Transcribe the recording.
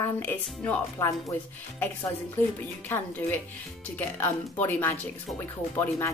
It's not a plan with exercise included, but you can do it to get body magic. It's what we call body magic.